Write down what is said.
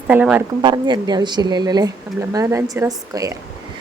സ്ഥലം ആർക്കും പറഞ്ഞു തരേണ്ട ആവശ്യമില്ലല്ലോ അല്ലേ? നമ്മളെ മാനാഞ്ചിറ സ്ക്വയർ.